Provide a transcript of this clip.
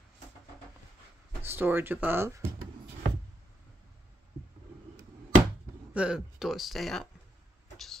Storage above. The doors stay up, which is